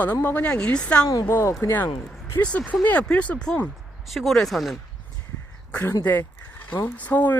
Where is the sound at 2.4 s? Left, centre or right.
Centre.